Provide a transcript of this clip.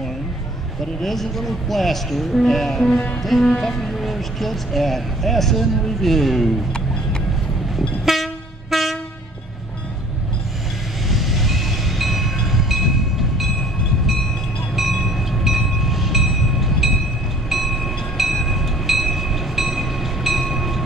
But it is a little blaster, and take cover your ears, kids, and pass in review.